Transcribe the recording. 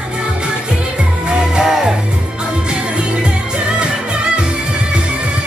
언제나 힘내줄게.